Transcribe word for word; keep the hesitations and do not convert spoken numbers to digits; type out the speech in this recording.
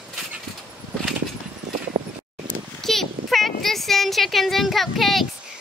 Keep practicing, chickens and cupcakes.